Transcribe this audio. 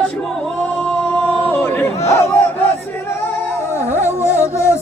مشغول.